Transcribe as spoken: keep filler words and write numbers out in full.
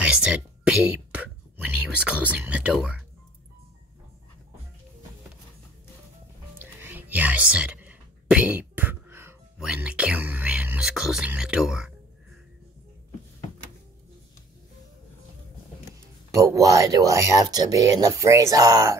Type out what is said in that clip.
I said peep when he was closing the door. Yeah, I said peep when the cameraman was closing the door. But why do I have to be in the freezer?